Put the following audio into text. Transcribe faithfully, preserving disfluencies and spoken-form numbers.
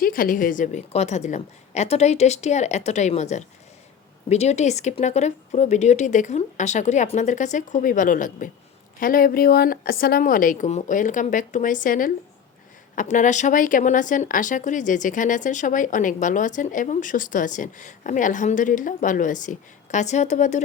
খালি হয়ে যাবে, কথা দিলাম। এতটাই টেস্টি আর এতটাই মজার। ভিডিওটি স্কিপ না করে পুরো ভিডিওটি দেখুন, আশা করি আপনাদের কাছে খুবই ভালো লাগবে। হ্যালো এভরিওয়ান, আসসালামু আলাইকুম, welcome back to my channel. আপনারা সবাই কেমন আছেন? আশা করি যে যেখানে আছেন সবাই অনেক ভালো আছেন এবং সুস্থ আছেন। আমি আলহামদুলিল্লাহ ভালো আছি। কাছে অথবা দূরে।